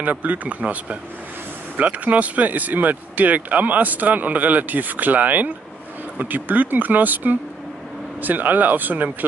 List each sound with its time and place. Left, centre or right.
0.0 s speech: right